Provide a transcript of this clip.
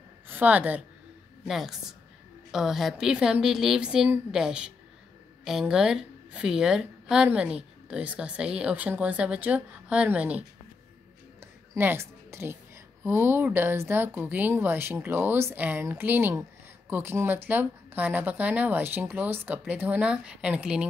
Father. Next, a happy family lives in dash anger, fear, harmony. तो इसका सही option कौन सा है बच्चों? Harmony. Next 3, who does the cooking, washing clothes and cleaning? Cooking मतलब खाना पकाना, वॉशिंग क्लोथ्स कपड़े धोना, एंड क्लीनिंग।